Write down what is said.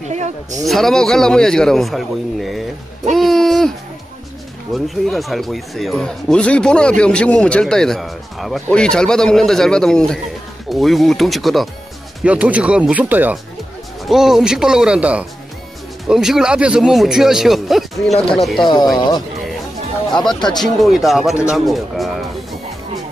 사람하고 갈라먹어야지, 그러면. 살고 있네. 원숭이가 살고 있어요. 원숭이 보는 앞에 음식 먹으면 절다이다. 이 잘 받아 먹는다, 잘 받아 먹는다. 어이구, 덩치 크다. 야, 덩치 크다 무섭다, 야. 음식 돌라고 그런다. 음식을 앞에서 먹으면 주의하시오. 원숭이 나타났다. 아바타 진공이다, 아바타 진공. 남녀가.